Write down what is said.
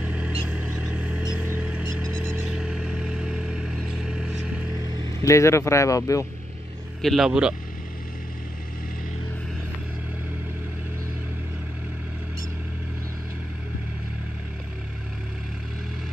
Laser fry बाबे किला पूरा।